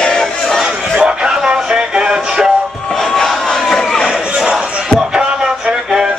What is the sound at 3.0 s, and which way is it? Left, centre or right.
Crowd, centre.